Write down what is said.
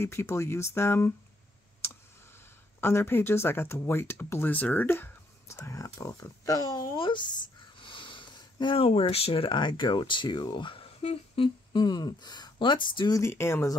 People use them on their pages. I got the White Blizzard. So I got both of those. Now, where should I go to? Let's do the Amazon.